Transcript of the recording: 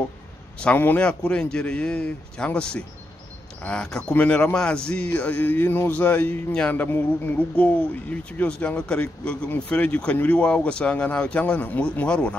Usanga umuntu yakurengereye cyangwa se akakumenera amazi y'intuza y'imyanda mu rugo, y'ibiki byose, cyangwa umuferege ukanyura iwawe ugasanga nta, cyangwa muharuro.